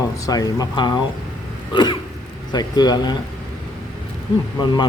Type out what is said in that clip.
ใส่มะพร้าว ใส่เกลือนะฮะ มัน